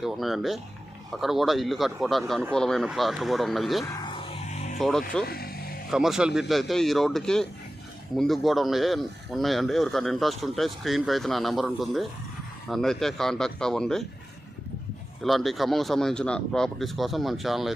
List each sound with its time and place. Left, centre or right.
0.0 s speech: centre
4.0 s music: left
4.8 s speech: centre
5.2 s vehicle: left
5.9 s speech: centre
15.2 s speech: centre